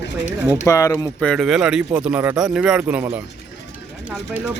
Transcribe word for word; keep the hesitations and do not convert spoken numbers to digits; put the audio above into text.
ముప్పై ఆరు ముప్పై ఏడు వేలు అడిగిపోతున్నారట. నువ్వే ఆడుకున్నావు మళ్ళా? నలభై.